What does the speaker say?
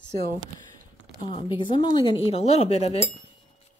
So, because I'm only going to eat a little bit of it.